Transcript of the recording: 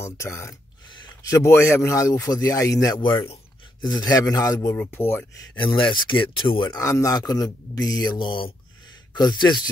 Time. It's your boy Heaven Hollywood for the IE Network. This is Heaven Hollywood Report, and let's get to it. I'm not going to be here long because this